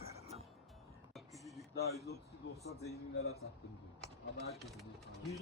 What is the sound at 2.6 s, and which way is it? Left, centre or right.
Speech, left.